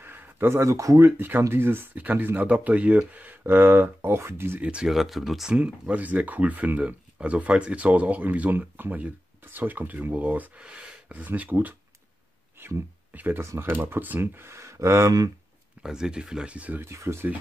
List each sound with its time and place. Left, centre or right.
0.0 s a sound: right
0.6 s speech: right
1.0 s speech: right
4.6 s speech: centre
4.8 s speech: centre
5.6 s speech: right
10.6 s speech: centre
12.5 s a sound: right
13.1 s speech: right
13.4 s speech: right
13.7 s speech: right
14.5 s speech: right
15.8 s speech: centre
16.8 s speech: right